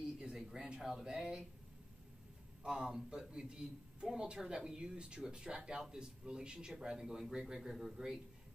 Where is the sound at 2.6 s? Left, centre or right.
Centre.